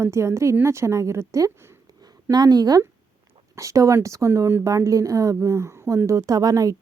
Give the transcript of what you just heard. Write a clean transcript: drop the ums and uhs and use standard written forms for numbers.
ಅಂದರೆ ಇನ್ನೂ ಚೆನ್ನಾಗಿರುತ್ತೆ. ನಾನೀಗ ಸ್ಟವ್ ಅಂಟಿಸ್ಕೊಂಡು ಒಂದು ಬಾಣಲಿ, ಒಂದು ತವಾನ ಇಟ್ಟು.